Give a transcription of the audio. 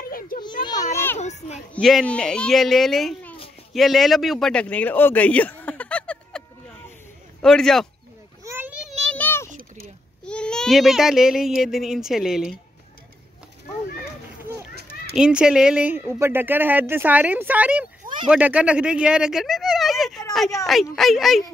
ये ले ले, ये ले लो भी ऊपर ढकने के लिए। ओ गई, उड़ जाओ। शुक्रिया। ये बेटा ले ले, ये दिन इनसे ले ले, इनसे ले ले। ऊपर ढक्कन है तो सारे सारे वो ढक्कन रख दे गया, ढक्कन नहीं, आई आई आई आई।